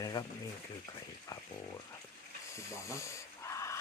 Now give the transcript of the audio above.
นะครับนี่คือไข่ปลาโอครับ 10 บาทมั้ง